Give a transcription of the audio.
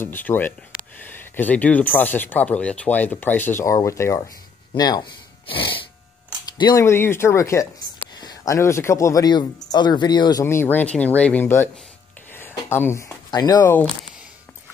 Destroy it. Because they do the process properly. That's why the prices are what they are. Now, dealing with a used turbo kit. I know there's a couple of other videos of me ranting and raving, but I know